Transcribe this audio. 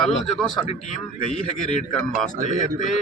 کل جدوں ساڈی ٹیم گئی ہیگی ریڈ کرن واسطے تے۔